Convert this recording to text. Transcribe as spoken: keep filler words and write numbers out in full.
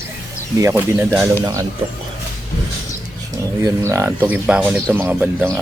Hindi ako dinadalaw ng antok. So yun, naantokin pa ako nito mga bandang.